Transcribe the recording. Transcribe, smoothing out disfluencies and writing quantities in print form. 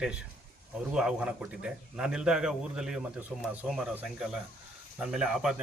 ವೆಂಕಟೇಶ್ ಅವ್ರಿಗೂ ಆಹ್ವಾನ ಕೊಟ್ಟಿದ್ದೆ. ನಾನು ಇಲ್ದಾಗ ಊರಲ್ಲಿ ಮತ್ತು ಸೋಮವಾರ ಸಾಯಂಕಾಲ ನನ್ನ ಮೇಲೆ ಆಪಾದನೆ.